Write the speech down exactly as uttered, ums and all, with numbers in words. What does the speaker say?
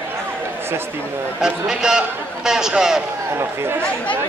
zestien uh, En Mika Palsgraaf. En dan Geert.